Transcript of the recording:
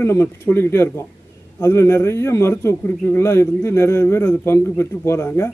நம்ம சொல்லிக்கிட்டே இருக்கோம். அதில் நிறைய மருத்துவ குறிப்புகள்லாம் இருந்து நிறைய பேர் அது பங்கு பெற்று போகிறாங்க.